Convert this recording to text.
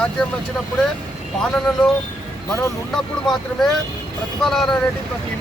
రాజ్యం వచ్చినప్పుడే పాలనలో మనోళ్ళు ఉన్నప్పుడు మాత్రమే ప్రతిఫలాలు అనేవి ప్రతి.